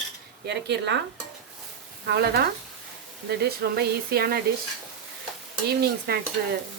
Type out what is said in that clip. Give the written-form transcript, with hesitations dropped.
இறக்கிடலாம். அவ்வளோதான். இந்த டிஷ் ரொம்ப ஈஸியான dish. Evening snacks.